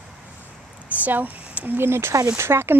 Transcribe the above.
So I'm gonna try to track him.